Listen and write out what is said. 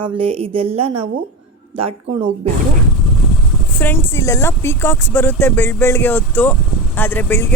ಇದೆಲ್ಲ ನಾವು ದಾಟ್ಕೊಂಡು ಹೋಗಬೇಕು. ಫ್ರೆಂಡ್ಸ್, ಇಲ್ಲೆಲ್ಲ ಪೀಕಾಕ್ಸ್ ಬರುತ್ತೆ ಬೆಳಗ್ಗೆ ಹೊತ್ತು. ಆದರೆ ಬೆಳಗ್ಗೆ.